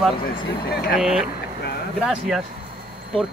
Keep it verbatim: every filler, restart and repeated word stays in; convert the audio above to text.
Eh, gracias.